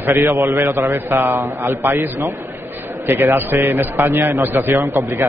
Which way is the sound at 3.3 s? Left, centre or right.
Right.